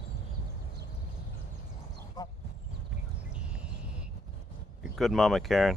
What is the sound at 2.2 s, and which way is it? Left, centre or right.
Quack, centre.